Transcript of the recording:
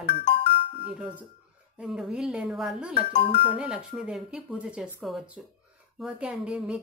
ఈరోజు. ఇంకా వీలు లేని వాళ్ళు ఇంట్లోనే లక్ష్మీదేవికి పూజ చేసుకోవచ్చు. ఓకే అండి. మీకు.